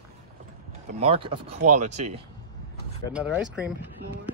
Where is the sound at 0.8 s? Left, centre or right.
Centre.